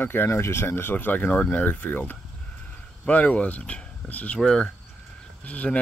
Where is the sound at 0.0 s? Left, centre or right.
Left.